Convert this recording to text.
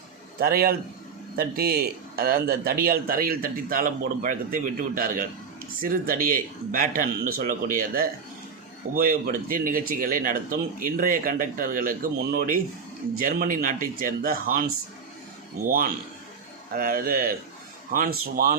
தரையால் தட்டி, அதாவது அந்த தடியால் தரையில் தட்டி தாளம் போடும் பழக்கத்தை விட்டுவிட்டார்கள். சிறு தடியை பேட்டன்னு சொல்லக்கூடியதை உபயோகப்படுத்தி நிகழ்ச்சிகளை நடத்தும் இன்றைய கண்டக்டர்களுக்கு முன்னோடி ஜெர்மனி நாட்டைச் சேர்ந்த ஹான்ஸ் வான், அதாவது ஹான்ஸ் வான்.